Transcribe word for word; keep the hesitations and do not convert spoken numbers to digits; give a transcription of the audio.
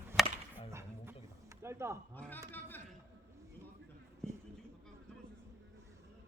아유, 너무 몸쪽이다. 짧다. 아.